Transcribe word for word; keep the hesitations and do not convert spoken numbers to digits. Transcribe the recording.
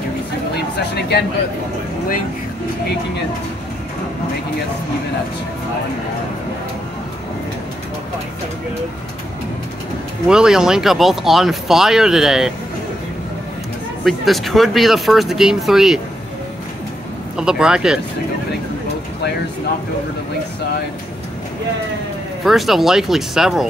Here we see Willie in possession again, but Link taking it, making us even at one one. Willie and Link are both on fire today. We, this could be the first game three of the bracket. Interesting opening from both players, knocked over to Link's side. First of likely several.